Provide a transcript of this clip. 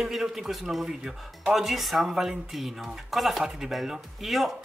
Benvenuti in questo nuovo video. Oggi è San Valentino. Cosa fate di bello? Io